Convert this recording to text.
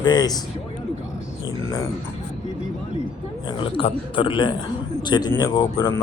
Guys, ഇന്ന് ഞങ്ങൾ ഖത്തറിലെ ചെരിഞ്ഞ ഗോപുരം.